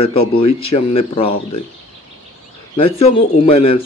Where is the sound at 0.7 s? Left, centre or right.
Centre.